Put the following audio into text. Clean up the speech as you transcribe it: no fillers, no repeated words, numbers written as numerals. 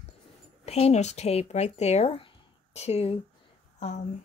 Painter's tape right there to